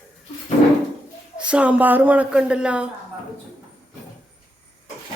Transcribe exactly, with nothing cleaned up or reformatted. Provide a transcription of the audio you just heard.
Sambar മണക്കണ്ടല്ലോ.